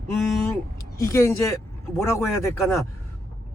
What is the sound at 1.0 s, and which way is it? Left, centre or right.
Speech, centre.